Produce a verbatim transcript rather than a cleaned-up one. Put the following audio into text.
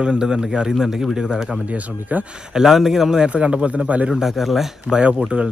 ഉണ്ടെന്നുണ്ടെങ്കിൽ അറിയുന്നുണ്ടെങ്കിൽ വീഡിയോ താഴെ കമൻറ്റ് ചെയ്യാൻ ശ്രമിക്കുക. അല്ലാന്നുണ്ടെങ്കിൽ നമ്മൾ നേരത്തെ കണ്ട പോലെ തന്നെ പലരും ഉണ്ടാക്കാറുള്ള ബയോ പോട്ടുകൾ.